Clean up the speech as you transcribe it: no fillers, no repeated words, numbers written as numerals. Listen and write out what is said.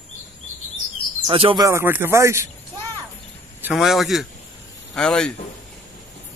Faz tchau pra ela, como é que você faz? Tchau. Chama ela aqui. Aí ela aí.